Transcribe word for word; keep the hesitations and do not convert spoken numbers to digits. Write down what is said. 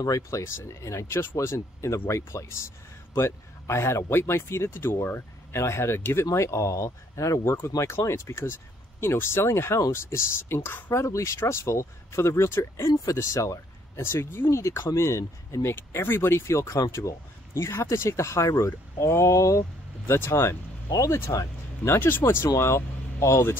The right place, and, and I just wasn't in the right place. But I had to wipe my feet at the door, and I had to give it my all, and I had to work with my clients because, you know, selling a house is incredibly stressful for the realtor and for the seller. And so you need to come in and make everybody feel comfortable. You have to take the high road all the time, all the time, not just once in a while, all the time.